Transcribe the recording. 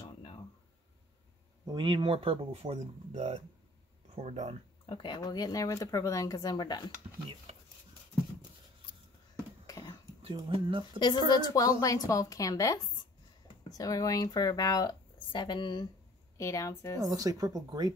Don't know. But we need more purple before we're done. Okay, we'll get in there with the purple then, because then we're done. Yep. Okay. Doing up the This is a 12 by 12 canvas. So we're going for about 7-8 ounces. Oh, it looks like purple grape.